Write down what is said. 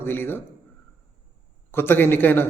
తెలీదా? కొత్తగా ఎన్నికైన.